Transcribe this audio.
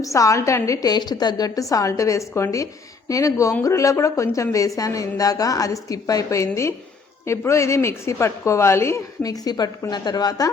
Salt అండి, taste తగ్గట్టు salt వేసుకోండి. నేను గోంగూరలో కూడా కొంచెం వేసాను ఇందాక, అది స్కిప్ అయిపోయింది. ఇప్పుడు ఇది మిక్సీ పట్టుకోవాలి. మిక్సీ పట్టుకున్న తర్వాత.